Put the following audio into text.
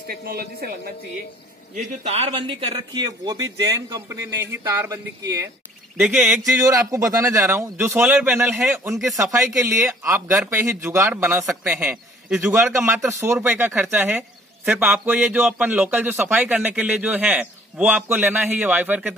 Technology से लगना चाहिए। ये जो तारबंदी कर रखी है वो भी जैन कंपनी ने ही तारबंदी की है। देखिए एक चीज और आपको बताने जा रहा हूँ, जो सोलर पैनल है उनकी सफाई के लिए आप घर पे ही जुगाड़ बना सकते हैं। इस जुगाड़ का मात्र 100 रुपए का खर्चा है। सिर्फ आपको ये जो अपन लोकल जो सफाई करने के लिए जो है वो आपको लेना है ये वाइपर के।